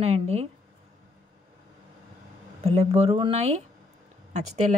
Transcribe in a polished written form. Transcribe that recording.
ఉన్నాయండి, భలే బరువు ఉన్నాయి. నచ్చితే.